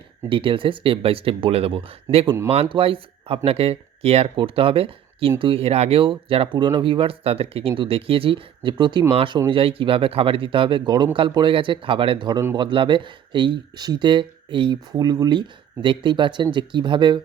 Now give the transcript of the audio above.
ডিটেলসে step by step বলে দেবো। দেখুন, মান্থ ওয়াইজ আপনাকে কেয়ার করতে হবে, কিন্তু এর আগেও যারা পুরনো ভিউয়ার্স তাদেরকে কিন্তু দেখিয়েছি যে প্রতি মাস অনুযায়ী কীভাবে খাবার দিতে হবে। গরমকাল পড়ে গেছে, খাবারের ধরন বদলাবে। এই শীতে এই ফুলগুলি দেখতেই পাচ্ছেন যে কীভাবে।